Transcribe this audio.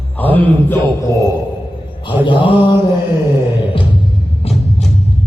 ท่านเจ้าพ่อ พญาแล